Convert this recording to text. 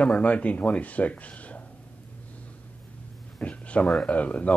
Summer of 1926, summer, no,